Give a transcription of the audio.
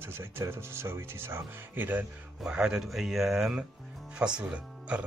زائد 3 تساوي 9. إذن وعدد أيام فصل.